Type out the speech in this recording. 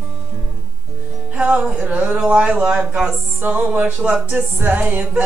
Hello, Delilah, I've got so much left to say. If